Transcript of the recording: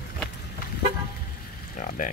Oh, dang.